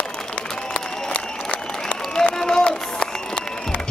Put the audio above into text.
Děkujeme moc.